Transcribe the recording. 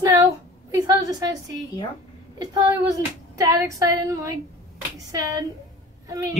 Now, we thought of the Dynasty. Yeah. It probably wasn't that exciting, like you said. I mean,